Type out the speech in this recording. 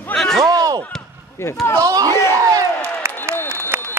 No! Jest.